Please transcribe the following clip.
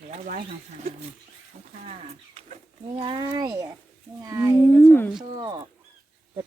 เหลือไว้ห่างๆค่ะ นี่ไง นี่ไงได้สองช่อ แต่